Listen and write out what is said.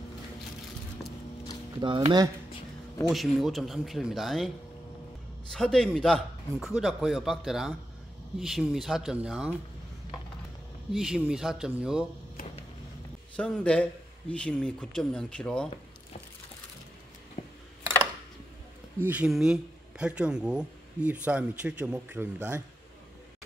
그 다음에 50미 5.3kg입니다. 서대입니다. 크고 작고요. 빡대랑 20미 4.0, 20미 4.6, 성대 20미 9.0kg, 20미 8.9, 24미 7.5kg입니다.